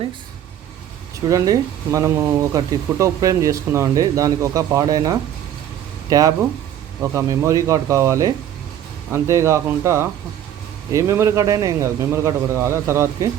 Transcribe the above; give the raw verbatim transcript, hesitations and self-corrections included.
చూడండి, మనము ఒకటి ఫోటో ఫ్రేమ్ చేసుకున్నామండి. దానికి ఒక పాడైన ట్యాబ్, ఒక మెమొరీ కార్డ్ కావాలి. అంతేకాకుండా ఏ మెమొరీ కార్డ్ అయినా ఏం కాదు, మెమొరీ కార్డ్ ఒకటి కావాలి. ఆ తర్వాతకి.